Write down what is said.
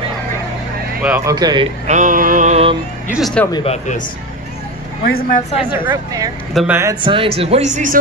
Well, okay. You just tell me about this. Well, he's a mad scientist. There's a rope there. The mad scientist. What is he so